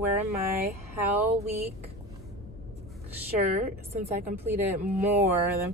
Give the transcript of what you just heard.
Wear my Hell Week shirt since I completed more than